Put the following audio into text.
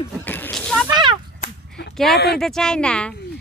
কে তুমি তো চাই না।